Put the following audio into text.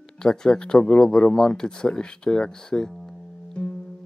Tak jak to bylo v romantice ještě jaksi.